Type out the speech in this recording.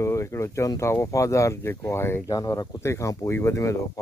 هڪڙو چون ٿا وفادار جيڪو آهي جانور آهي، ڪتي کان پوء هي وڌ ۾ وڌ وفادار.